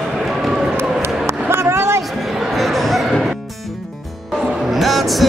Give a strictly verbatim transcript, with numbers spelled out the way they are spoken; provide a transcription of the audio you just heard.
Come on, Riley. Not.